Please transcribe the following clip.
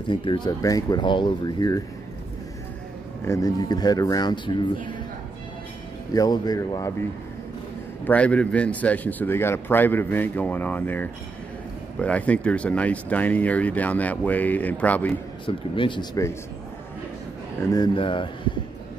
I think there's a banquet hall over here. And then you can head around to the elevator lobby. Private event session, so they got a private event going on there. But I think there's a nice dining area down that way and probably some convention space. And then